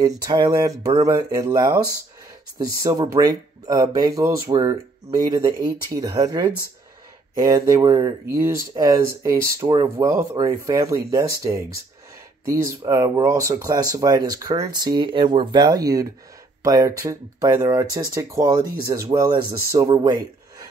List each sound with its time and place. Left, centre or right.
0.0 s speech: centre